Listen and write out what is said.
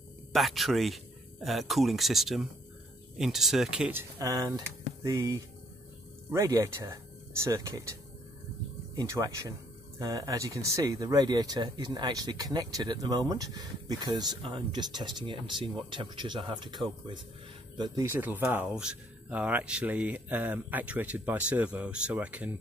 Battery cooling system into circuit and the radiator circuit into action. As you can see, the radiator isn't actually connected at the moment because I'm just testing it and seeing what temperatures I have to cope with. But these little valves are actually actuated by servos, so I can